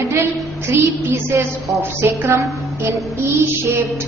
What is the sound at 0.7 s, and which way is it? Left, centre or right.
A woman's voice, right.